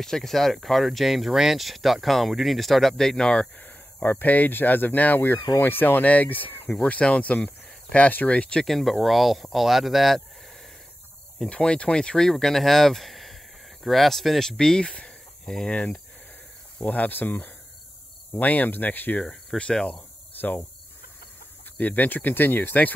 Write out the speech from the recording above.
Check us out at carterjamesranch.com. We do need to start updating our page. As of now, we're only selling eggs. We were selling some pasture-raised chicken, but we're all out of that. In 2023, we're gonna have grass-finished beef, and we'll have some lambs next year for sale. So the adventure continues. Thanks for